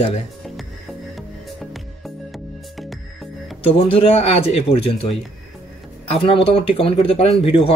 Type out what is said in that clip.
যাবে। তো বন্ধুরা, আজ এ পর্যন্তই। আপনার মতামতটি কমেন্ট করতে পারেন। ভিডিও।